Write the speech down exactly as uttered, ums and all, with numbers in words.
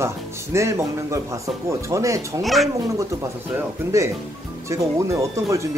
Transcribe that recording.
진엘 먹는 걸 봤었고 전에 정말 먹는 것도 봤었어요. 근데 제가 오늘 어떤 걸 준비